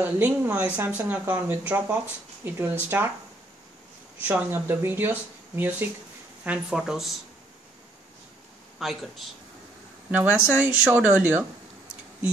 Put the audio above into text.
Link my Samsung account with Dropbox. It will start showing up the videos, music and photos icons. Now, as I showed earlier,